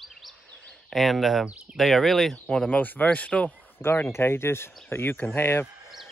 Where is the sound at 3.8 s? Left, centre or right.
Left.